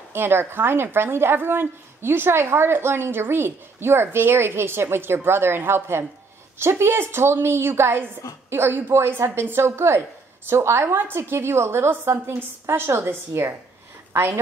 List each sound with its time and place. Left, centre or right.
0.1 s a woman's voice: right